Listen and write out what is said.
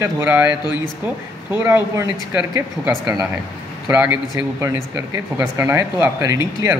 हो रहा है तो इसको थोड़ा ऊपर नीचे करके फोकस करना है, थोड़ा आगे पीछे ऊपर नीचे करके फोकस करना है, तो आपका रीडिंग क्लियर।